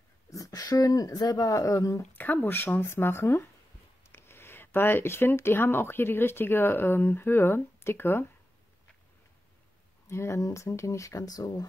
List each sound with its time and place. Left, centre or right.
0.3 s speech: left
2.1 s speech: left
10.0 s speech: left